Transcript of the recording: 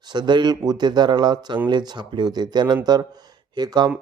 सदरील गुत्तेदाराला चांगलेच झापले होते. त्यानंतर हे काम.